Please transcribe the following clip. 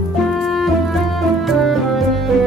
(no speech)